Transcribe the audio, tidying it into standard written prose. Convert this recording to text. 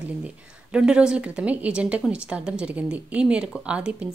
2 రోజుల క్రితమే ఈ జంటకు నిశ్చితార్థం జరిగింది. ఈ మేరకు ఆది.